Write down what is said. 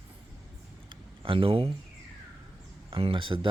Ano ang nasa